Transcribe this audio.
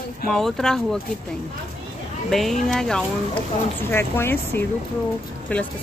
Uma outra rua que tem. Bem legal, onde é conhecido pelas pessoas.